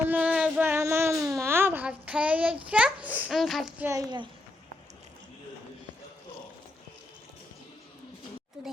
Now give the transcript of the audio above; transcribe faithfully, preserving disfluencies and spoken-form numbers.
আমার এবার আমার মা ভাত খাইয়ে যাচ্ছে, আমি খাচ্ছি।